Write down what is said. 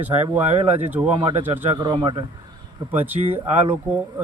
સાહેબો આવેલા છે જોવા માટે, ચર્ચા કરવા માટે. તો પછી આ લોકો.